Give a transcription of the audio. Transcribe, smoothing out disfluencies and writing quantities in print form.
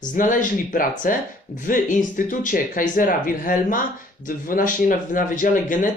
Znaleźli pracę w Instytucie Kaisera Wilhelma, właśnie na Wydziale Genetyki.